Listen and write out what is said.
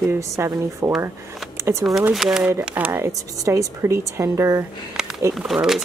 274. It's really good. It stays pretty tender. It grows.